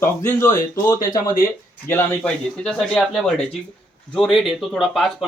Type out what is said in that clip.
Toxin जो आहे तो त्याच्यामध्ये गेला नाही पाहिजे. त्याच्यासाठी आपल्या भरड्याची जो रेट आहे तो थोडा 5.